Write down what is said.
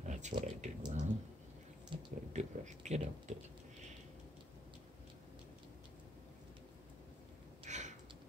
That's what I did wrong. What did I do? I get up to.